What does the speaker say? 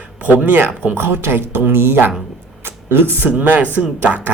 ผมเข้าใจตรงนี้อย่าง ลึกซึ้งมากซึ่งจากการ